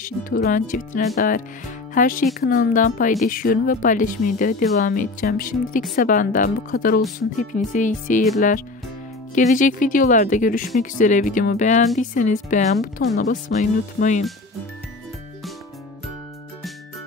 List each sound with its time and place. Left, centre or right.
0.0 s speech: left